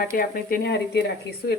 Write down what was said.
માટે આપણે તેને આ રીતે રાખીશું.